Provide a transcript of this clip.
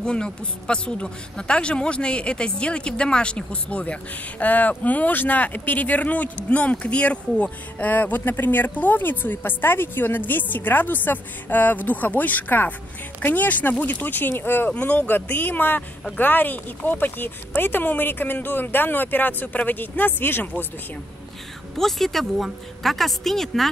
Чугунную посуду, но также можно это сделать и в домашних условиях. Можно перевернуть дном кверху, вот, например, пловницу и поставить ее на 200 градусов в духовой шкаф. Конечно, будет очень много дыма, гари и копоти, поэтому мы рекомендуем данную операцию проводить на свежем воздухе. После того, как остынет наш